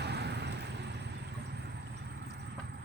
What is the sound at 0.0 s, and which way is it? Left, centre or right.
Vehicle, right.